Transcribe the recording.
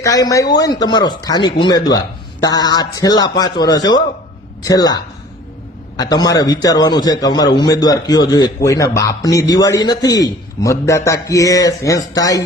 કાયમ આવ્યું હોય ને તમારો સ્થાનિક ઉમેદવાર, તો આ છેલ્લા 5 વર્ષ હો, છેલ્લા આ તમારે વિચારવાનું છે કે અમારો ઉમેદવાર કયો જોઈએ. કોઈના બાપની દિવાળી નથી. મતદાતા કે સેન્સ થાય.